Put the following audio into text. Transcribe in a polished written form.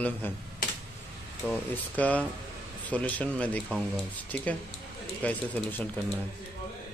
है, तो इसका सॉल्यूशन मैं दिखाऊंगा आज, ठीक है, कैसे सॉल्यूशन करना है।